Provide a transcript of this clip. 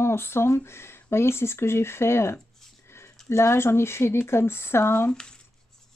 Ensemble. Vous voyez, c'est ce que j'ai fait. Là, j'en ai fait des comme ça.